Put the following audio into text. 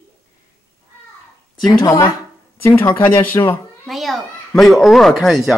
经常吗？经常看电视吗？没有。没有，偶尔看一下。